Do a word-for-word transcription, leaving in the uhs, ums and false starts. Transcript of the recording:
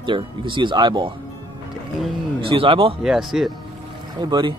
There, you can see his eyeball. Damn. You see his eyeball? Yeah, I see it. Hey, buddy.